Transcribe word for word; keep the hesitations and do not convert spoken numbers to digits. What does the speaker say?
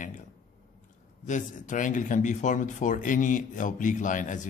This triangle can be formed for any oblique line, as you.